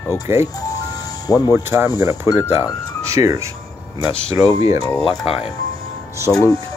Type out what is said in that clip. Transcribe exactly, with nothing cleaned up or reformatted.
Okay? One more time, I'm gonna put it down. Cheers. Na zdrowie and L'chaim. Salute.